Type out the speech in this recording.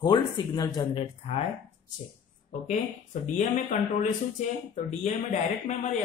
Hold signal generate થાય છે. Okay, સો DMA control એ શું છે? તો DMA direct memory.